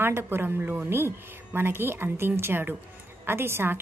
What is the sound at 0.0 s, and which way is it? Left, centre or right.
A woman's voice, right.